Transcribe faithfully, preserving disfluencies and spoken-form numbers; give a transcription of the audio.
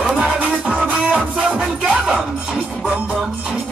मैं भी तू भी हम सब मिलके बम चिक बम बम।